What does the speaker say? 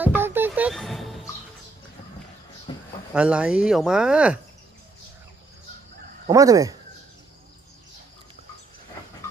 อะไร ออกมา ออกมาทำไม